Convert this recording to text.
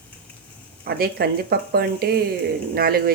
అదే కందిపప్పు అంటే 4.